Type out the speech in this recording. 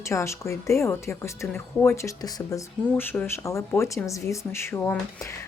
Тяжко йде, от якось ти не хочеш, ти себе змушуєш, але потім, звісно, що.